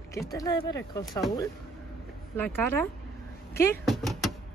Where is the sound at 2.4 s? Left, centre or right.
Centre.